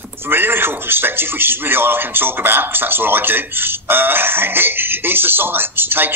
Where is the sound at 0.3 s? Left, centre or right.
Right.